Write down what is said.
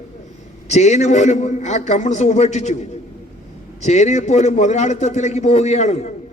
China പോലും ആ communism ഉപേക്ഷിച്ചു. ചൈനയെ പോലും മുതലാളിത്തത്തിലേക്ക് പോവുകയാണ്.